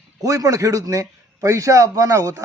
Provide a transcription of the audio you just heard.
કોઈ પણ ખેડૂતને પૈસા આપવાના હોતા.